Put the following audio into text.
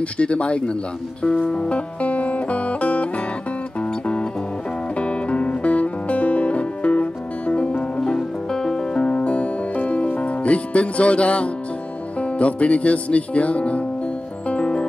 Steht im eigenen Land. Ich bin Soldat, doch bin ich es nicht gerne.